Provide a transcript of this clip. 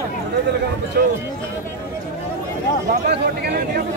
بابا سٹ کے۔